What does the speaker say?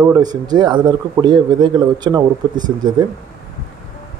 அறுவடை செஞ்சு அதில் இருக்கக்கூடிய விதைகளை வச்சு நான் உற்பத்தி செஞ்சது.